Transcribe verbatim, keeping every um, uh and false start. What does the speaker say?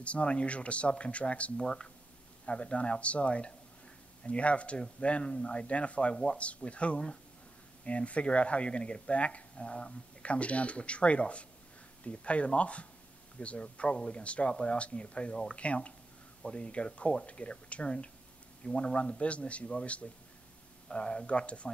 It's not unusual to subcontract some work, have it done outside, and you have to then identify what's with whom and figure out how you're gonna get it back. Um, it comes down to a trade-off. Do you pay them off? Because they're probably gonna start by asking you to pay their old account, or do you go to court to get it returned? If you wanna run the business, you've obviously, uh, got to find